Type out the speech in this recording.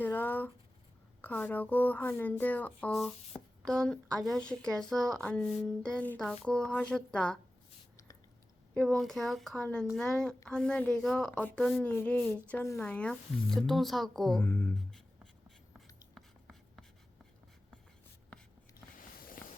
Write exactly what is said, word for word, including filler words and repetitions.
들어가려고 하는데 어떤 아저씨께서 안 된다고 하셨다. 일본 개학하는 날 하늘이가 어떤 일이 있었나요? 음. 교통사고. 음.